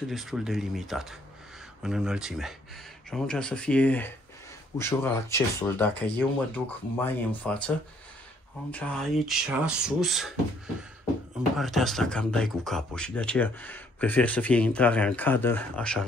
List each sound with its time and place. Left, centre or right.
0.1 s speech: centre
8.7 s speech: centre
11.5 s speech: centre